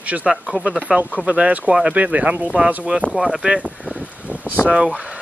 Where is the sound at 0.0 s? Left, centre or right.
Right.